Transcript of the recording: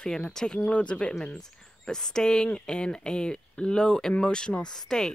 And taking loads of vitamins, but staying in a low emotional state.